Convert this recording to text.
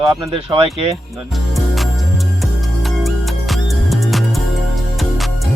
তো আপনাদের সবাইকে ধন্যবাদ।